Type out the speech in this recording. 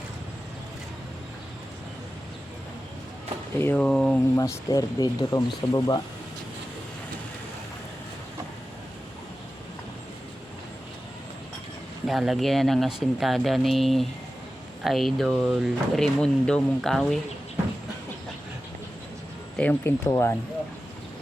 Ito yung master bedroom sa baba. Lalagyan na ng asintada ni Idol Raimundo Mungkawi. Ito yung pintuan.